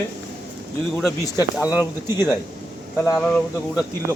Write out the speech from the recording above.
যদি গরুটা 20টা আল্লাহর মধ্যে টিকে দেয়, তাহলে আল্লাহর মধ্যে গরুটা 3 লক্ষ।